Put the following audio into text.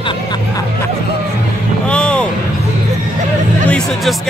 Oh, Lisa just